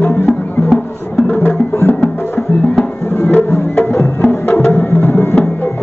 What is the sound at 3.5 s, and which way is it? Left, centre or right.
Music, left.